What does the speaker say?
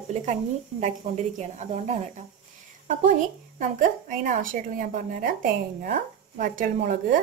കഞ്ഞി ഉണ്ടാക്കിക്കൊണ്ടിരിക്കുകയാണ്, അതുകൊണ്ടാണ് കേട്ടോ. അപ്പോൾ ഇനി നമുക്ക് അതിനാവശ്യമായിട്ടുള്ള ഞാൻ പറഞ്ഞുതരാം. തേങ്ങ, വറ്റൽമുളക്,